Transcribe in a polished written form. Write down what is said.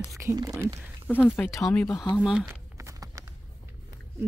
This King one. This one's by Tommy Bahama.